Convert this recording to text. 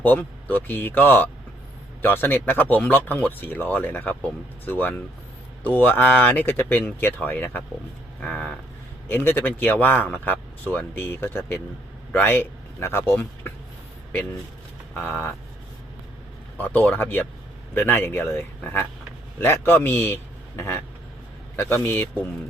ผมตัว P ก็ จอดสนิทนะครับผมล็อกทั้งหมด 4 ล้อเลยนะครับผมส่วน ตัว R นี่ก็จะเป็นเกียร์ถอยนะครับผมN ก็จะเป็นเกียร์ว่างนะครับ ส่วน D ก็จะเป็น Drive นะครับผม เป็น ออโต้นะครับเหยียบเดินหน้าอย่างเดียวเลยนะฮะและก็มีนะฮะ แล้วก็มีปุ่ม